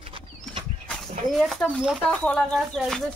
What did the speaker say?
এই একটা মোটা কলা গাছ।